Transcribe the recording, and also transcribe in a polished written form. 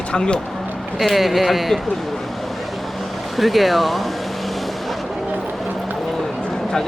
장력. 예, 예. 갈뼈 부러지고. 그러게요. 잘.